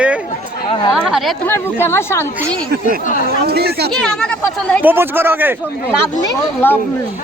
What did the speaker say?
আরে তোমার বুকে আমার শান্তি। কি আমাকে পছন্দ হয়েছে? প্রপোজ করো আগে। লাভলি।